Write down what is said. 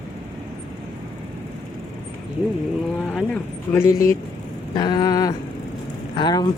Yun, yung mga ano, maliliit na parang.